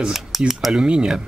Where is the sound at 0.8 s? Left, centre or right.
Centre.